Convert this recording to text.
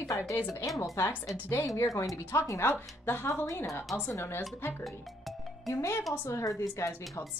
5 Days of Animal Facts, and today we are going to be talking about the Javelina, also known as the peccary. You may have also heard these guys be called